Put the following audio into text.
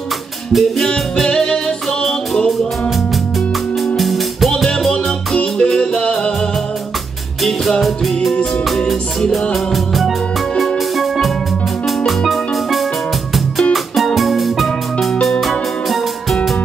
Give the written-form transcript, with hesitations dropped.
Tes bienfaits sont trop grands. Fondez mon âme coule des larmes qui traduisent mes silences.